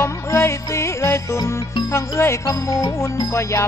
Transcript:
มเอื้อยสีเอื้อยตุนทั้งเอื้อยคำมูลก็อย่า